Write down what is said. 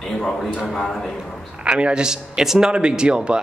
Any problem? What are you talking about? I don't have any problems. I mean, it's not a big deal, but